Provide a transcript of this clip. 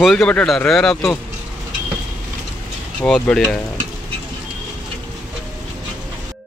खोल के बटर डाल रहे हो यार आप तो, बहुत बढ़िया है यार।